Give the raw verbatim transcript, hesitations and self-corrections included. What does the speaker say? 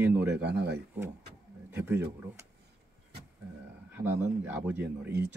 노래가 하나가 있고 대표적으로 하나는 아버지의 노래.